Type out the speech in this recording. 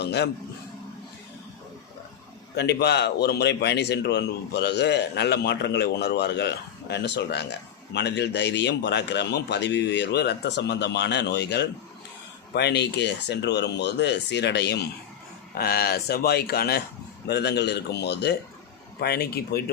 கண்டிப்பாக ஒரு முறை பயணி சென்று வந்த பிறகு நல்ல மாற்றங்களை உணர்வார்கள் என்று சொல்கிறாங்க. மனதில் தைரியம், பராக்கிரமம், பதவி உயர்வு, இரத்த சம்பந்தமான நோய்கள் பயணிக்கு சென்று வரும்போது சீரடையும். செவ்வாய்க்கான விரதங்கள் இருக்கும்போது பயணிக்கு போயிட்டு.